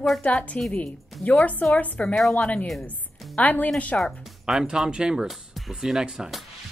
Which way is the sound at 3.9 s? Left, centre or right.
Left.